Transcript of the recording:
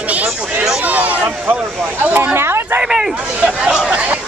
I'm colorblind. And now it's Amy!